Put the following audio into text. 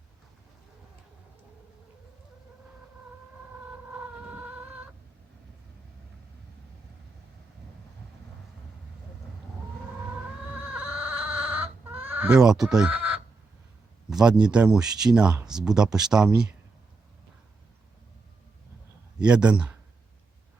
Była tutaj 2 dni temu ścina z Budapesztami. Jeden.